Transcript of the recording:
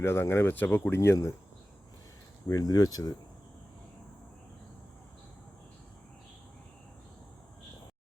അതങ്ങനെ വെച്ചപ്പോൾ കുടുങ്ങിയെന്ന് വലുതിൽ വെച്ചത്.